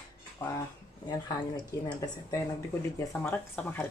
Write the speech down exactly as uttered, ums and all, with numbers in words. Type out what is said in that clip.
Waaw, ngeen xaar ñu ne ci yeneen recette. Tey nag di ko dijjee sama rak, sama xarit.